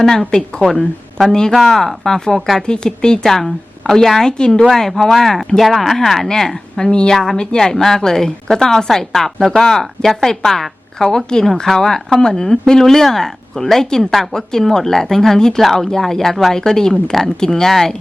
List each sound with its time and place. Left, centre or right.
0.0 s speech: centre
0.6 s speech: centre
2.6 s speech: centre
3.2 s speech: centre
4.7 s speech: centre
7.1 s speech: centre